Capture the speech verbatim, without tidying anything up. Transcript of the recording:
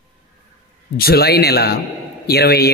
July నెల ఇరవై.